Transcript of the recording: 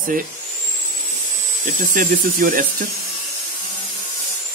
Let us say this is your ester.